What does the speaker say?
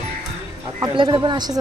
आपल्याकडे पण असेच.